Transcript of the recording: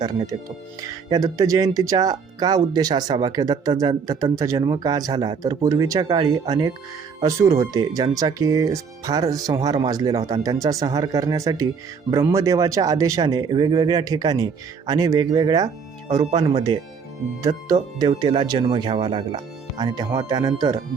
करण्यात येतो. या दत्त जयंतीचा का उद्देश असावा किंवा दत्तांचा जन्म का झाला, तर पूर्वीच्या काळी अनेक असुर होते ज्यांचा की फार संहार माजलेला होता आणि त्यांचा संहार करण्यासाठी ब्रह्मदेवाच्या आदेशाने वेगवेगळ्या ठिकाणी आणि वेगवेगळ्या रूपांमध्ये दत्त देवतेला जन्म घ्यावा लागला. आणि तेव्हा त्यानंतर.